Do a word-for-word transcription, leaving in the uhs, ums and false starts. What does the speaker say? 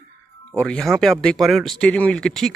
और यहाँ पे आप देख पा रहे हो स्टीयरिंग व्हील के ठीक।